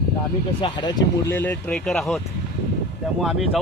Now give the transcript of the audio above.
आम्ही कसं हाडाचे मोडलेले ट्रेकर आहोत, त्यामुळे आम्ही जाऊ.